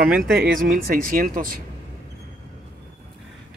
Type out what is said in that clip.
Es 1600.